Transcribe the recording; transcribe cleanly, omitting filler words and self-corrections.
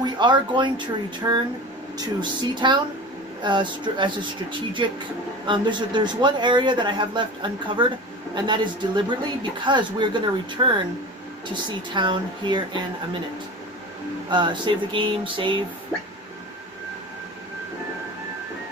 We are going to return to Seatown as a strategic... There's one area that I have left uncovered, and that is deliberately because we're going to return to Seatown here in a minute. Save the game, save.